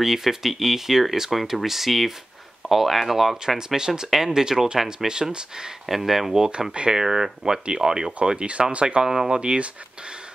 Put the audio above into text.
350E here is going to receive all analog transmissions and digital transmissions, and then we'll compare what the audio quality sounds like on all of these.